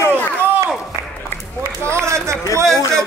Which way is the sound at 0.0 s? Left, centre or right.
Right.